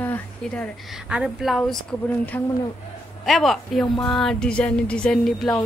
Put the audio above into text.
बिदि आरो ब्लाउसखौबो नोंथांमोननो आब' बेयाव मा डिजाइननि ब्लाउस।